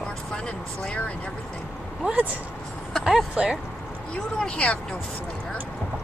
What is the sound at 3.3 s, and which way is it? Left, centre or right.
Speech, centre.